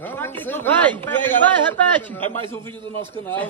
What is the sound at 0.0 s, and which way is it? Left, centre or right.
Speech, centre.